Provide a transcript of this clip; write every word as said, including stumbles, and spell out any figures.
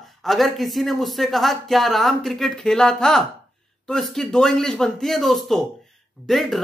अगर किसी ने मुझसे कहा क्या राम क्रिकेट खेला था, तो इसकी दो इंग्लिश बनती है दोस्तों, डिड।